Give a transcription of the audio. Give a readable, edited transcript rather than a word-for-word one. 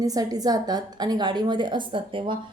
साठी जातात आणि गाडीमध्ये असतात तेव्हा.